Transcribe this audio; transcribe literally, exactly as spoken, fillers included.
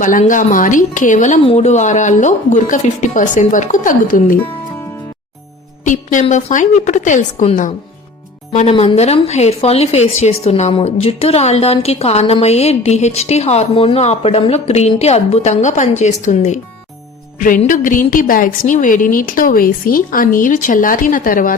బలంగా మారి కేవలం మూడు వారాల్లో గురక ఫిఫ్టీ పర్సెంట్ వరకు తగ్గుతుంది. Tip number five ఇప్పుడు తెలుసుకుందాం. మనమందరం హెయిర్ ఫాల్ని ఫేస్ చేస్తున్నాము. జుట్టు రాలడానికి కారణమయ్యే డిహెచ్టి హార్మోన్ను ఆపడంలో గ్రీన్ టీ అద్భుతంగా పనిచేస్తుంది. రెండు గ్రీన్ టీ బ్యాగ్స్ని వేడి నీటిలో వేసి ఆ నీరు చల్లారిన తర్వాత.